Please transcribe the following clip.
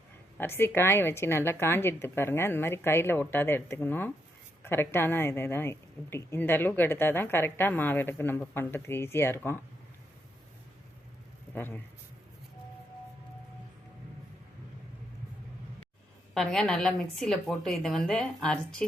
அரிசி காய வச்சு நல்லா காஞ்சி எடுத்து பாருங்கள். இந்த மாதிரி கையில் ஒட்டாத எடுத்துக்கணும். கரெக்டான இது தான். இப்படி இந்த அளவுக்கு எடுத்தால் தான் கரெக்டாக மாவு எடுக்க நம்ம பண்ணுறதுக்கு ஈஸியாக இருக்கும். பாருங்கள், நல்லா மிக்சியில் போட்டு இதை வந்து அரைச்சி.